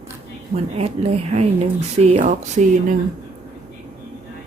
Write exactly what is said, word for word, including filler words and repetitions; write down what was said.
เหมือนแอดเลยให้หนึ่งสี่ออกสี่หนึ่ง